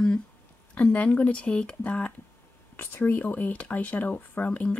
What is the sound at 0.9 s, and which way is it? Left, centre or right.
Speech, left.